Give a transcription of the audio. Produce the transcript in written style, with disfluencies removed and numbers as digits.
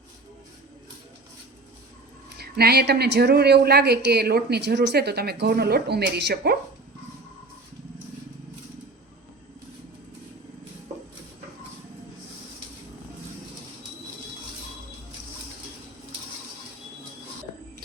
અને અહીંયા તમને જરૂર એવું લાગે કે લોટની જરૂર છે તો તમે ઘઉંનો લોટ ઉમેરી શકો.